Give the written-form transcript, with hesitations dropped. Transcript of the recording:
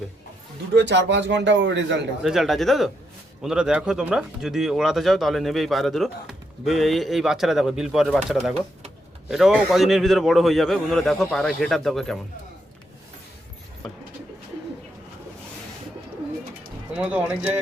দুটো 4-5 ঘন্টা ও রেজাল্ট আছে। রেজাল্ট আছে, তাই তো? বন্ধুরা দেখো, তোমরা যদি ওড়াতে চাও তাহলে নেবে এই পায়রা দুটো। এই বাচ্চাটা দেখো, বিল পরের বাচ্চাটা দেখো, এটাও কদিনের ভিতরে বড় হয়ে যাবে। বন্ধুরা দেখো পায়রা গেট আপ দেখো কেমন। তোমরা তো অনেক জায়গায়।